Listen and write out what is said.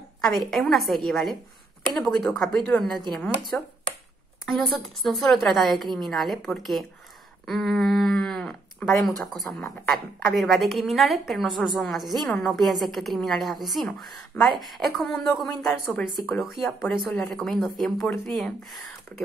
A ver, es una serie, ¿vale? Tiene poquitos capítulos, no tiene muchos. Y no solo trata de criminales, porque va de muchas cosas más. A ver, va de criminales, pero no solo son asesinos. No pienses que criminales asesinos, ¿vale? Es como un documental sobre psicología, por eso les recomiendo 100%, porque